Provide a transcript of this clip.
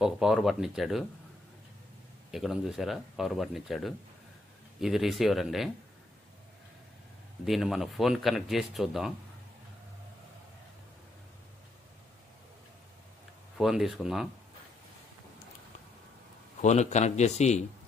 ఒక power button ఇచ్చాడు. ఇక్కడ ఉంది చూసారా, పవర్ బటన్ ఇచ్చాడు. ఇది రిసీవర్ అండి. దీన్ని మన ఫోన్ కనెక్ట్ చేసి చూద్దాం. ఫోన్ తీసుకుందాం. ఫోన్ కనెక్ట్ చేసి.